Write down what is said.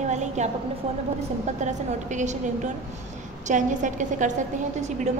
वाले हैं कि आप अपने फ़ोन में बहुत ही सिंपल तरह से notification ringtone changes set कैसे कर सकते हैं। तो इसी वीडियो में।